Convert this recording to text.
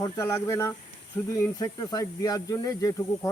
খরচা লাগবে না, শুধু ইনসেকটিসাইড দেওয়ার জন্যে যেটুকু।